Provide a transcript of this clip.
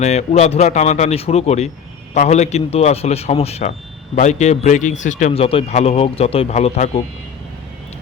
উড়াধুরা টানাটানি শুরু করি, তাহলে কিন্তু আসলে সমস্যা। বাইকে ব্রেকিং সিস্টেম যতই ভালো হোক, যতই ভালো থাকুক,